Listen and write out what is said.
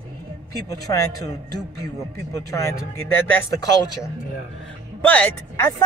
People trying to dupe you or people trying to get that. That's the culture. Yeah. But I